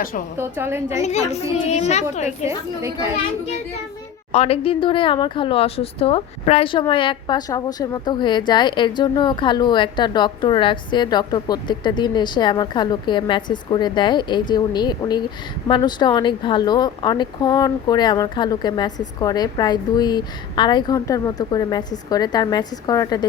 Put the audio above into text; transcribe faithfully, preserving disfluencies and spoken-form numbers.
তো চলেন যাই, খালু কি চিকিৎসা করতেছে দেখে আসি। অনেকদিন ধরে আমার খালু অসুস্থ, প্রায় সময় এক পাশ অবসের মতো হয়ে যায়। এর জন্য খালু একটা ডক্টর রাখছে। ডক্টর প্রত্যেকটা দিন এসে আমার খালুকে মেসেজ করে দেয়। এই যে উনি উনি মানুষটা অনেক ভালো, অনেকক্ষণ করে আমার খালুকে মেসেজ করে, প্রায় দুই আড়াই ঘন্টার মতো করে মেসেজ করে। তার মেসেজ করাটা।